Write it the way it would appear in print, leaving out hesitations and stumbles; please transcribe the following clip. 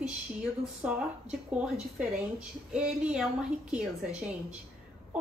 Vestido só de cor diferente, ele é uma riqueza, gente.